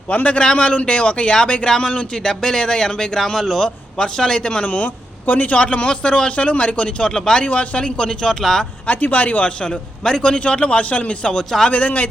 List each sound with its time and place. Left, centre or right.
0.1 s a man's voice: left
4.6 s speech: left
5.5 s a man's voice: left
7.0 s a man's voice: centre
7.4 s speech: left
8.3 s a man's voice: centre
8.9 s speech: left
9.6 s a man's voice: centre
10.2 s a man's voice: left
11.3 s a man's voice: centre